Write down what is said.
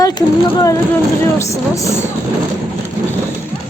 Bakın, bunu böyle döndürüyorsunuz.